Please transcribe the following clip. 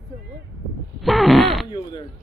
On you over there.